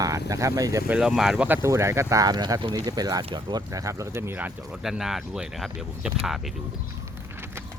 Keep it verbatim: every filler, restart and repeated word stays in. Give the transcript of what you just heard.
ดนะครับ ไม่จะเป็นละหมาดวักตูไหนก็ตามนะครับ ตรงนี้จะเป็นลานจอดรถนะครับ แล้วก็จะมีลานจอดรถด้านหน้าด้วยนะครับ เดี๋ยวผมจะพาไปดู